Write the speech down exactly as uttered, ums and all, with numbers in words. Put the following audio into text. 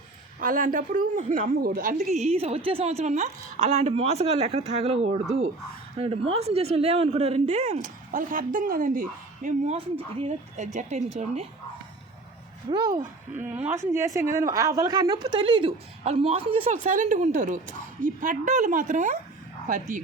అలాంటప్పుడు మనం నమ్మకూడదు. అందుకే ఈ వచ్చే సంవత్సరం అన్నా అలాంటి మోసగాళ్ళు ఎక్కడ తగలకూడదు. అంటే మోసం చేసిన వాళ్ళు ఏమనుకున్నారంటే వాళ్ళకి అర్థం కదండి, మేము మోసం చే- ఇది ఏదో జట్ అయింది చూడండి బ్రో, మోసం చేసాం కదండి, వాళ్ళకి ఆ నొప్పి తెలీదు. వాళ్ళు మోసం చేసే వాళ్ళు సైలెంట్గా ఉంటారు. ఈ పడ్డోళ్ళు మాత్రం ప్రతి.